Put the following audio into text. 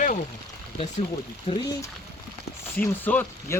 На сьогодні 3 700.